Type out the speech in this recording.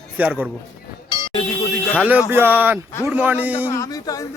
Share করব। Hello everyone, good morning.